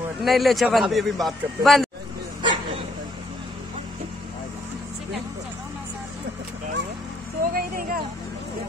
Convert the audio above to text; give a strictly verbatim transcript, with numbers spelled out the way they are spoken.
नहीं ले चलो बंद अभी अभी बात करते हैं। बंद। सो गई थी क्या?